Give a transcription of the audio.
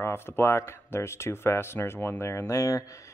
Off the block, there's two fasteners, one there and there.